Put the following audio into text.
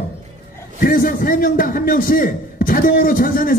그래서 3명당 1명씩 자동으로 전산에서.